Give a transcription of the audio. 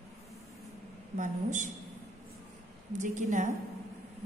মানুষ যে কিনা।